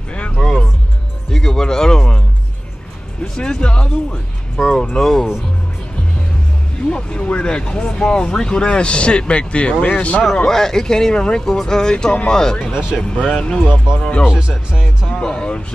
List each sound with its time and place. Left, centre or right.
0.4 s music: left
1.3 s speech: centre
4.6 s speech: centre
6.9 s speech: left
10.3 s speech: centre
14.2 s speech: centre
15.0 s speech: left